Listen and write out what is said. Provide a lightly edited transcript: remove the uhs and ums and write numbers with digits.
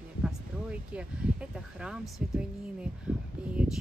Постройки. Это храм Святой Нины. И